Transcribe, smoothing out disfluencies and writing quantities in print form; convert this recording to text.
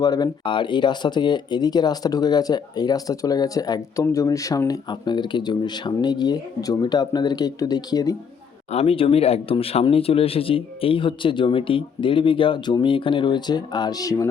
পারবেন। আর এই রাস্তা থেকে এদিকে রাস্তা ঢুকে গেছে, এই রাস্তা চলে গেছে একদম জমির সামনে। আপনাদেরকে জমির সামনে গিয়ে জমিটা আপনাদেরকে একটু দেখিয়ে দিই। আমি জমির একদম সামনেই চলে এসেছি। এই হচ্ছে জমিটি, 1.5 বিঘা জমি এখানে রয়েছে। আর সীমানা।